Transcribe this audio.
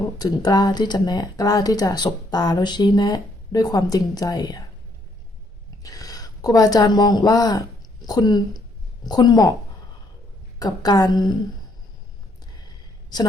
ถึงกล้าที่จะแนะ กล้าที่จะสบตาแล้วชี้แนะด้วยความจริงใจ ครูบาอาจารย์มองว่าคุณเหมาะ กับการ สนับ